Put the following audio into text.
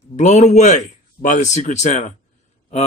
Blown away by the Secret Santa.